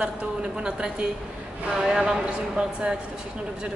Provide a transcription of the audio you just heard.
Startu nebo na trati. A já vám držím palce, ať to všechno dobře.